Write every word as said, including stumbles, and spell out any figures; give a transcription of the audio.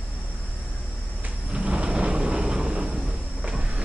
(no speech)